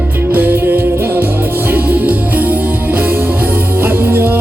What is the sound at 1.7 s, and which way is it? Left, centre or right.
Music, right.